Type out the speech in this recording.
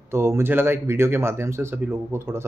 तो मुझे लगा एक वीडियो के माध्यम से सभी लोगों को थोड़ा सा।